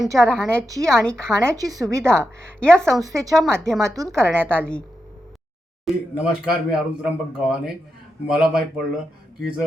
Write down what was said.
त्यांच्या राहण्याची आणि खाण्याची सुविधा या संस्थेच्या माध्यमातून करण्यात आली. नमस्कार, मी अरुण त्र्यंबक गव्हाणे. मला माहीत पडलं की इथं.